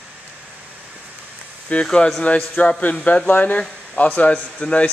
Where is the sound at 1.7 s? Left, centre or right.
Centre.